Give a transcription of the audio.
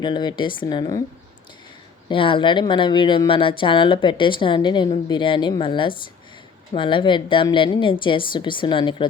వీడియోలో పెట్టేస్తున్నాను. నేను ఆల్రెడీ మన ఛానల్లో పెట్టేసిన అండి. నేను బిర్యానీ మళ్ళీ పెడదాంలే అని నేను చేసి చూపిస్తున్నాను ఇక్కడ.